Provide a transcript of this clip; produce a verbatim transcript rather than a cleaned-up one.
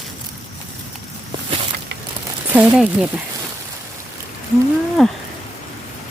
ใช้ได้เห็ดอ่ะ อ้า